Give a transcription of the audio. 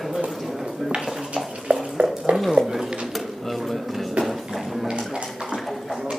A little bit. A little bit, yeah. Yeah.